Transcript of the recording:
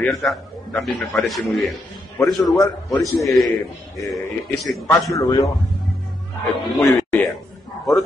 Abierta, también me parece muy bien. Por ese lugar, por ese espacio lo veo muy bien. Por